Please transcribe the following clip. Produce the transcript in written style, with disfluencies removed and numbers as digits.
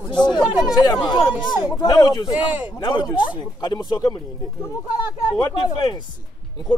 Chairman, Namujuzi, Namujuzi, kati musooke mulinde. Owa defense.